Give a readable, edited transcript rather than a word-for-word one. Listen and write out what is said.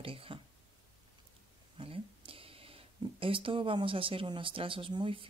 Oreja, ¿vale? Esto vamos a hacer unos trazos muy